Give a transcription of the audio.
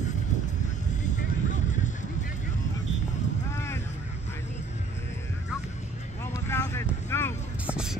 1,000, go.